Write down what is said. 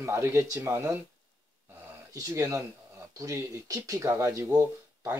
마르겠지만은 이쪽에는 불이 깊이 가가지고.